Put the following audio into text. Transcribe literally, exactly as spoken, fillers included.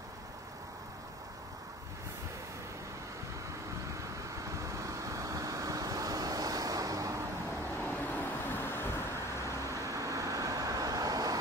(no speech)